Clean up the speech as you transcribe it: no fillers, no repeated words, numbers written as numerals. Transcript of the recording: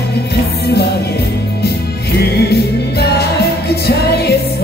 그 파스마에 그날 그 자리에서.